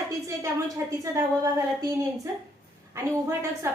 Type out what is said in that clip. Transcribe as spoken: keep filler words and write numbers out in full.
छातीचे, त्यामुळे छातीचा दहावा भागाला तीन इंच आणि उभा टक्स.